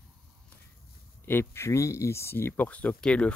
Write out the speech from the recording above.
Et puis ici pour stocker le